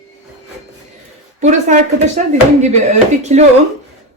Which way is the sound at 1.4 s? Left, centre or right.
Right.